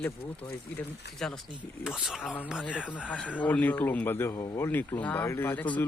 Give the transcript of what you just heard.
ভূত হয় এটা তুই জানোস নি? আমার মনে হয় এটা কোনো ফাঁসি। অনেক লম্বা দেহ, অনেক লম্বা। এটা এত।